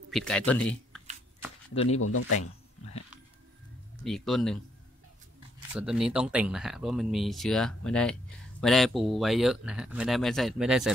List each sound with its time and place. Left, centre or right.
0.1 s speech: centre
1.8 s speech: left
4.0 s speech: centre
5.6 s speech: centre